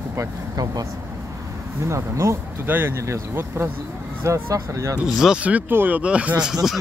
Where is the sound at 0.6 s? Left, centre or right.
Right.